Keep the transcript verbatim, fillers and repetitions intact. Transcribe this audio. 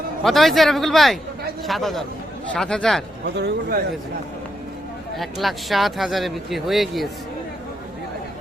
কত হয়েছে রফিকুল ভাই? সাত হাজার। সাত হাজার। এক লাখ সাত হাজারে বিক্রি হয়ে গিয়েছে।